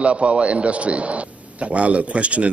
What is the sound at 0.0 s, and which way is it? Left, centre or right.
Speech, right.